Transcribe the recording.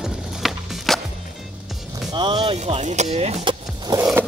아, 이거 아니지.